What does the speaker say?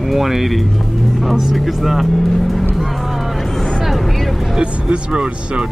180. How sick is that? Oh, it's so beautiful. This road is so